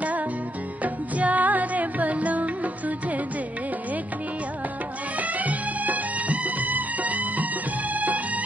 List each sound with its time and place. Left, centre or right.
0.8 s music: right
5.4 s music: right